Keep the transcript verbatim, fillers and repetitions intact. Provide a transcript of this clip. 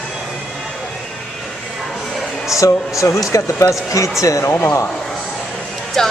So, so who's got the best pizza in Omaha?